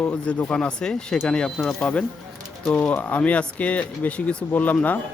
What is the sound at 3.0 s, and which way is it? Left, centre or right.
Speech, left.